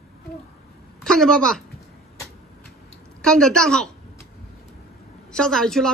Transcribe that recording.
看着爸爸，看着站好，小崽去那。